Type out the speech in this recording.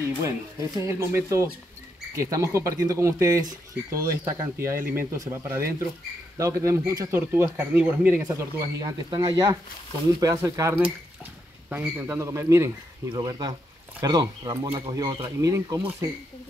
Y bueno, ese es el momento que estamos compartiendo con ustedes y toda esta cantidad de alimentos se va para adentro, dado que tenemos muchas tortugas carnívoras. Miren esa tortuga gigante, están allá con un pedazo de carne, están intentando comer. Miren, y Roberta, perdón, Ramona cogió otra. Y miren cómo se